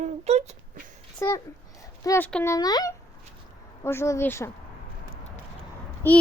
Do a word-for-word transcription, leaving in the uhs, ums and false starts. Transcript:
Тут це пляшка не найважливіша.